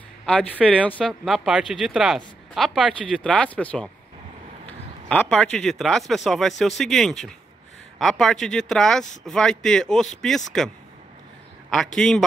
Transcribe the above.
A diferença na parte de trás. A parte de trás, pessoal, vai ser o seguinte. A parte de trás vai ter os pisca aqui embaixo.